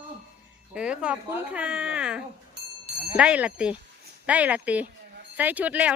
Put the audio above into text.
เออ ขอบคุณค่ะ ได้ละติ ได้ละติ ใส่ชุดแล้ว